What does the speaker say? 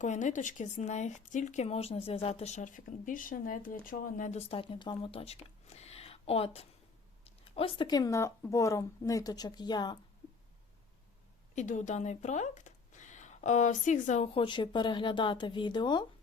Ниточки, з них тільки можна зв'язати шарфік. Більше не для чого недостатньо два моточки. От. Ось таким набором ниточок я іду в даний проект. Всіх заохочую переглядати відео.